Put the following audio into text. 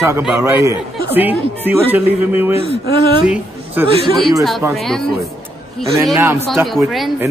Talking about right here. See? See what you're leaving me with? See? So this is what you're responsible for. And then now I'm stuck with.